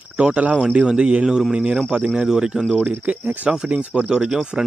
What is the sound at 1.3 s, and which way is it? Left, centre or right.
Speech, centre.